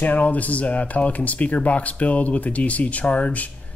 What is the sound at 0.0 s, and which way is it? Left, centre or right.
Speech, left.